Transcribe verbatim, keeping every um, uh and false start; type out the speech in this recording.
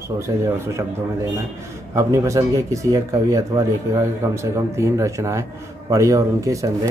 सौ से डेढ़ सौ शब्दों में देना है। अपनी पसंद के किसी एक कवि अथवा लेखिका की कम से कम तीन रचनाएं पढ़िए और उनके संदेश।